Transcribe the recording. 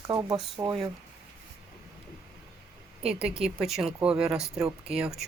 Ковбасою. І такі печінкові розтрьопки я вчора.